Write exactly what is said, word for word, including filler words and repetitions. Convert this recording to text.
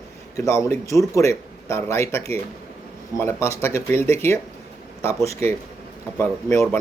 কিন্তু আওয়ামী লীগ জোর করে তার রায়টাকে মানে পাঁচটাকে ফেল দেখিয়ে তাপসকে আপনার মেয়র বানিয়ে।